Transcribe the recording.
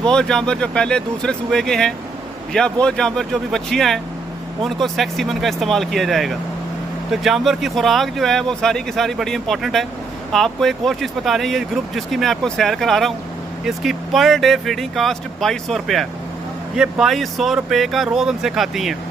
वो जानवर जो पहले दूसरे सूए के हैं या वो जानवर जो भी बच्चियाँ हैं उनको सेक्स सीमन का इस्तेमाल किया जाएगा। तो जानवर की खुराक जो है वो सारी की सारी बड़ी इंपॉर्टेंट है। आपको एक और चीज़ बता रहे हैं, ये ग्रुप जिसकी मैं आपको सैर करा रहा हूँ, इसकी per day feeding cast 2200 रुपये है। ये 2200 रुपये का रोज़ हमसे खाती हैं।